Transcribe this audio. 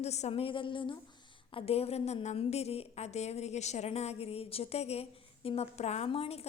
ಸಮಯದಲ್ಲೂ ಆ ದೇವರನ್ನು ನಂಬಿರಿ, ಆ ದೇವರಿಗೆ ಶರಣಾಗಿರಿ. ಜೊತೆಗೆ ನಿಮ್ಮ ಪ್ರಾಮಾಣಿಕ.